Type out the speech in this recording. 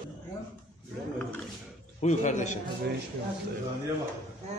Buyur kardeşim.